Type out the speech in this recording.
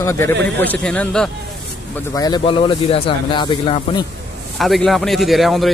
धेरै पनि पैसा थिएन नि त, भैयाले बल्ल बल्ल दिइरहेछ हामीलाई। आधा किलोमा पनि यति धेरै आउँदो।